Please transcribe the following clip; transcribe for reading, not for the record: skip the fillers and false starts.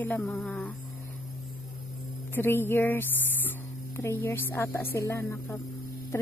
Sila mga 3 years, 3 years ata sila, naka.